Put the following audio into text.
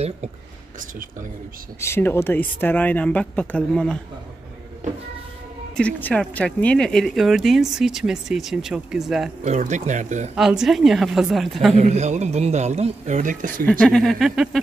Yok mu? Kız çocuklarına göre bir şey. Şimdi o da ister aynen. Bak bakalım ona. Elektrik çarpacak. Niye? Ördeğin su içmesi için çok güzel. Ördek nerede? Alacaksın ya pazardan. Ben ördeği aldım, bunu da aldım. Ördek de su içiyor yani.